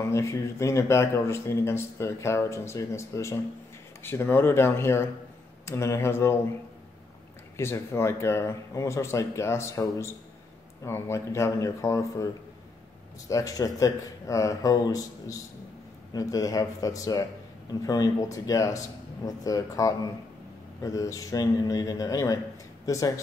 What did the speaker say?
If you lean it back, it'll just lean against the carriage and stay in this position. You see the motor down here, and then it has a little piece of like almost looks like gas hose, like you'd have in your car for this extra thick hose, you know, that they have that's impermeable to gas with the cotton or the string and leave in there. Anyway, this